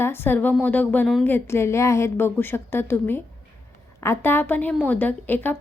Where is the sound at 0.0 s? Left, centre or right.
Centre.